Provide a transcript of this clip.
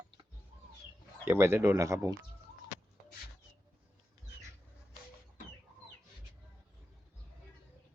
เก็บไว้แต่โดนแล้วครับผม